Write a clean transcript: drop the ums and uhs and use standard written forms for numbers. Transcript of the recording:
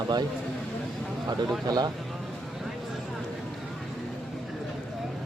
ভাই হাডুডু খেলা।